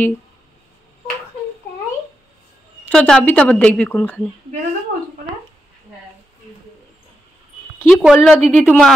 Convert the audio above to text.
চ যাবি, তারপর দেখবি কোনখানে। কি করলো দিদি তোমার?